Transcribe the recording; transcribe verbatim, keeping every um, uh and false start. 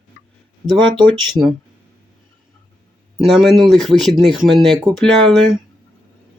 Два точно. На минулих вихідних ми не купляли.